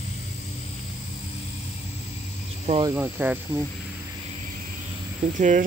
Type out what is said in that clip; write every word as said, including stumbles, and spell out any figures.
It's probably gonna catch me. Who cares?